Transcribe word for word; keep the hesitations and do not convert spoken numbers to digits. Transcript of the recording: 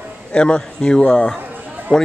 Emma, you uh, one of